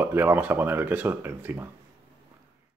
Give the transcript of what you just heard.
Le vamos a poner el queso encima.